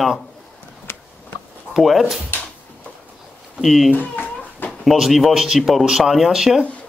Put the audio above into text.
Płetw i możliwości poruszania się.